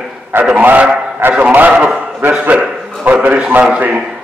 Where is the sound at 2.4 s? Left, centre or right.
Right.